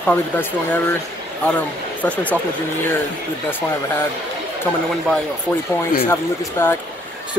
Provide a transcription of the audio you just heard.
Probably the best feeling ever. Out of freshman, sophomore, junior year, the best one I ever had. Coming to win by 40 points, having Lucas back.